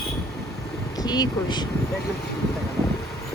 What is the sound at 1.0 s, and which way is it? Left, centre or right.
Speech, centre.